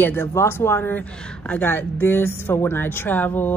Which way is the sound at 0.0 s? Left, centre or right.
Centre.